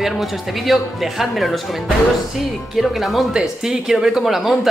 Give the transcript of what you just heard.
Mucho este vídeo, dejádmelo en los comentarios. Sí, quiero que la montes. Sí, quiero ver cómo la montas.